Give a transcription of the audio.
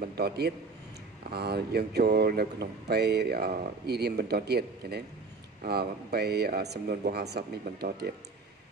បន្តទៀត យើងចូលនៅក្នុងបេ idiom បន្តទៀតឃើញទេ បេសំនួនវោហារស័ព្ទនេះបន្តទៀត។